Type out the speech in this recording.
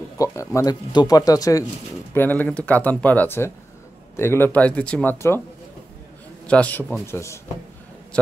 মানে দোপাট্টা হচ্ছে প্যানেলে কিন্তু কাতান পাড় আছে। তো এগুলোর প্রাইস দিচ্ছি মাত্র 450।